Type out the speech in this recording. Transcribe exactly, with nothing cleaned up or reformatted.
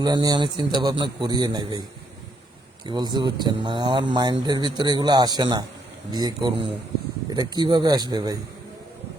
নিয়ে আমি চিন্তা ভাবনা করিয়ে নাই ভাই। কি বলছে বুঝছেন? মানে আমার মাইন্ডের ভিতরে এগুলো আসে না, বিয়ে করমু এটা কিভাবে আসবে ভাই?